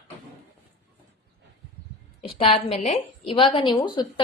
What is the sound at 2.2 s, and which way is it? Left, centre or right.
A woman's voice, left.